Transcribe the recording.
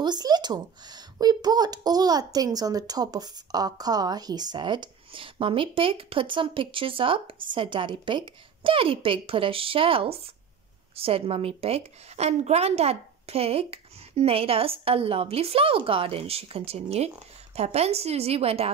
Was little. We bought all our things on the top of our car, he said. Mummy Pig put some pictures up, said Daddy Pig. Daddy Pig put a shelf, said Mummy Pig. And Grandad Pig made us a lovely flower garden, she continued. Peppa and Susie went out.